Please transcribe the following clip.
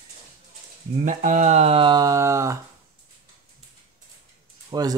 What is